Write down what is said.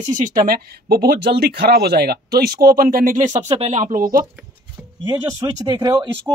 System है वो बहुत जल्दी खराब हो जाएगा। तो इसको ओपन करने के लिए सबसे पहले आप लोगों को ये जो स्विच देख रहे हो इसको